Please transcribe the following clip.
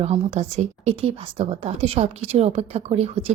রহমত আছে, এটাই বাস্তবতা। তো সবকিছুর অপেক্ষা করে হচ্ছে।